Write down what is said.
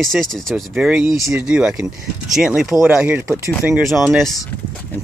Assisted, so it's very easy to do. I can gently pull it out here to put two fingers on this and